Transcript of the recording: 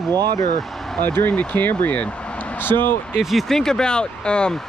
Water during the Cambrian. So if you think about